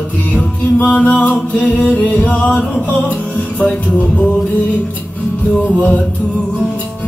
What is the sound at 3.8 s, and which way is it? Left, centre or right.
Mantra, left.